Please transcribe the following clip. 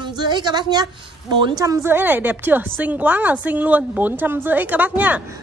Rưỡi các bác nhá. 450 này đẹp chưa? Xinh quá là xinh luôn. 450 các bác nhá.